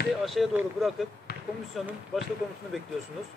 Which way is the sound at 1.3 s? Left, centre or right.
Left.